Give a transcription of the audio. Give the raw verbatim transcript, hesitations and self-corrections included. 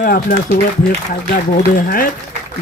आपल्यासोबत हे खासदार महोदय आहेत.